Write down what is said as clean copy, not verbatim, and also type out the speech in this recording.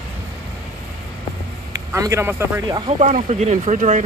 I'm gonna get all my stuff ready. I hope I don't forget in the refrigerator.